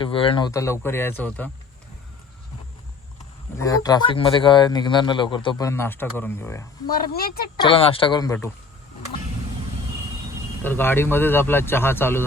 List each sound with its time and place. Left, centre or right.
0.0 s speech: centre
3.6 s speech: centre
6.9 s speech: left
7.6 s speech: centre
10.6 s speech: centre